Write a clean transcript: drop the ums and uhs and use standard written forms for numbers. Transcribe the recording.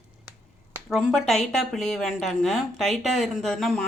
ரொம்ப டைட்டாக பிழிய வேண்டாங்க. டைட்டாக இருந்ததுன்னா.